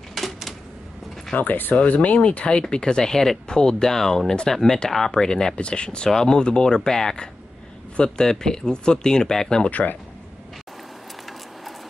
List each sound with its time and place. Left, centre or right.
0.1 s typewriter: centre
1.3 s speech: left; by 9.7 s centre
9.7 s speech: left